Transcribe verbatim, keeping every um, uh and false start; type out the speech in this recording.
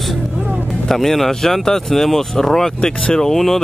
También en las llantas tenemos Roadtec cero uno.